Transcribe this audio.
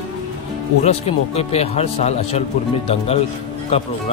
उर्स के मौके पे हर साल अचलपुर में दंगल का प्रोग्राम।